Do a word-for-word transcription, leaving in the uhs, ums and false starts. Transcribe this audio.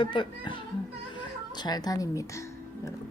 뻘 잘 다닙니다.